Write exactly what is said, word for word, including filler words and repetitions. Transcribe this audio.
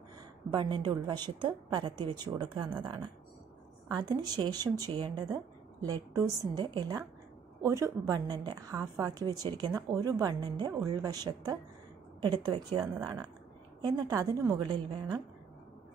ബണ്ണിന്റെ ഉൾവശത്ത് പരത്തി വെച്ച് കൊടുക്കുക എന്നതാണ്. അതിനുശേഷം ചെയ്യേണ്ടത് ലെട്ടൂസിന്റെ ഇല ഒരു ബണ്ണിന്റെ ഹാഫാക്കി വെച്ചിരിക്കുന്ന ഒരു ബണ്ണിന്റെ ഉൾവശത്ത് എടുത്തു വയ്ക്കുക എന്നതാണ്. എന്നിട്ട് അതിന് മുകളിൽ വേണം.